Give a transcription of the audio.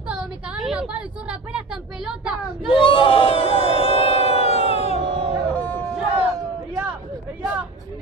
Todo me cagaron a palo y soy rapera hasta en pelota.